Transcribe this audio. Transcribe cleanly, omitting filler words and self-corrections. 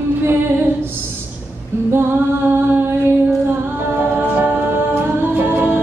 Miss my life.